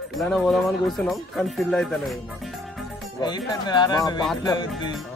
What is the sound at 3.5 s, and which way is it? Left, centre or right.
Speech, centre.